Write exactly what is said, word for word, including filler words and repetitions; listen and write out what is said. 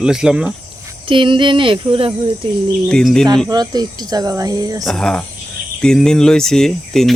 লইছিলাম না? তিন দিনে পুরোপুরি তিন দিন। তিন দিন। তারপরে তো একটু জায়গা বাহির আছে। হ্যাঁ, তিন দিন লইছি, তিন।